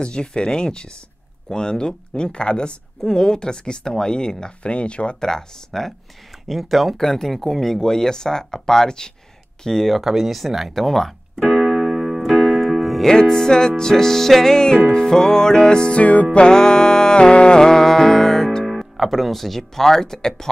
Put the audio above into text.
Diferentes quando linkadas com outras que estão aí na frente ou atrás, né? Então, cantem comigo aí essa parte que eu acabei de ensinar. Então, vamos lá. It's such a shame for us to part. A pronúncia de part é.